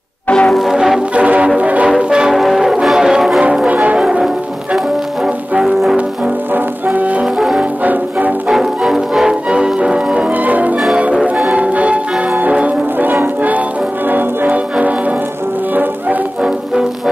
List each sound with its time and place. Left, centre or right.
0.3 s music: centre
0.6 s music: centre
1.1 s music: right
2.3 s music: centre
3.3 s change ringing: centre
5.6 s music: centre
6.5 s music: right
7.3 s music: centre
7.8 s music: right
8.5 s music: centre
10.3 s music: right